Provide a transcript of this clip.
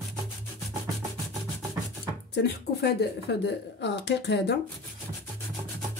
تنحكو في هذا الرقيق هذا.